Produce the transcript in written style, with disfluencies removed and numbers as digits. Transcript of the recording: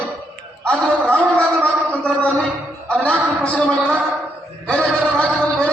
ಆದ್ರೆ ಇವತ್ತು ರಾಹುಲ್ ಗಾಂಧಿ ಮಾತಾಡೋ ಸಂದರ್ಭದಲ್ಲಿ ಅದನ್ನ ಯಾಕೆ ಪ್ರಶ್ನೆ ಮಾಡಿಲ್ಲ? ಬೇರೆ ಬೇರೆ ರಾಜ್ಯದಲ್ಲಿ ಬೇರೆ.